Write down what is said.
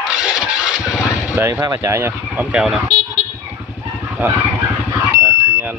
Để phát là chạy nha, bấm kèo nè. Đó. Rồi, xi nhan.